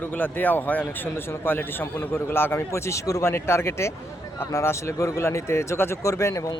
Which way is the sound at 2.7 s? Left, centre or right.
Left.